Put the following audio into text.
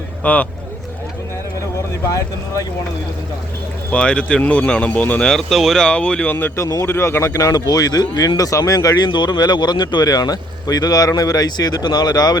ആ. ഇപ്പം നേരെ വില കുറഞ്ഞു. ഇപ്പം 1800 രൂപയ്ക്ക് പോണത് 25. അപ്പോൾ 1800-നാണ് പോകുന്നത്. നേരത്തെ ഒരു ആവോലി വന്നിട്ട് 100 രൂപ കണക്കിനാണ് പോയത്. വീണ്ടും സമയം കഴിയും തോറും വില കുറഞ്ഞിട്ട് വരികയാണ്. അപ്പോൾ ഇത് കാരണം ഇവർ ഐസ് ചെയ്തിട്ട് നാളെ രാവിലെ.